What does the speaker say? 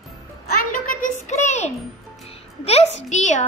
And look at this crane. This deer